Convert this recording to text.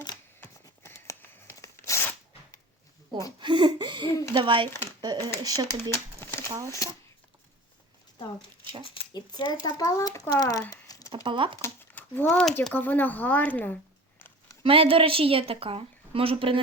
О, давай, що тобі попалося? Так. Що? І це тапалапка. Тапалапка? Вау, яка вона гарна. У мене, до речі, є така. Можу принести.